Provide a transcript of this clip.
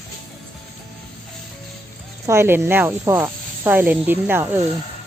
ซอยเล่นแล้วอีพ่อซอยเล่นดินแล้วเออ